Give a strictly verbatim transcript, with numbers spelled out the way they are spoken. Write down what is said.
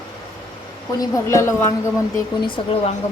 कोणी भरलेलं वांग म्हणते, कोणी सगळं वांग.